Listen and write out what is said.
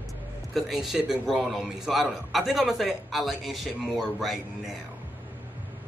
Because Ain't Shit been growing on me. So I don't know. I think I'm gonna say I like Ain't Shit more right now.